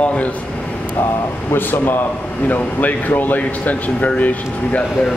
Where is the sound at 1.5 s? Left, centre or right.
Left.